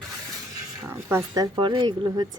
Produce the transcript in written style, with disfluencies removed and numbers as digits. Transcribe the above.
পাস্তার পরে এগুলো হচ্ছে।